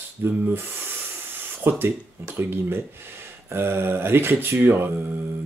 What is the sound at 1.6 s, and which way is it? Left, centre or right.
Speech, right.